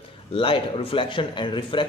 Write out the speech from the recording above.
light reflection and refraction.